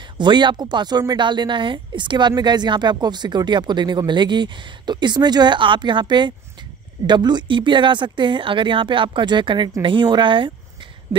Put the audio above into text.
वही आपको पासवर्ड में डाल देना है। इसके बाद में गाइज यहाँ पे आपको सिक्योरिटी आपको देखने को मिलेगी। तो इसमें जो है आप यहाँ पे WEP लगा सकते हैं अगर यहाँ पे आपका जो है कनेक्ट नहीं हो रहा है।